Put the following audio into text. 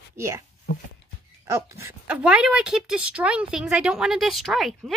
Yeah. Oh, why do I keep destroying things I don't want to destroy?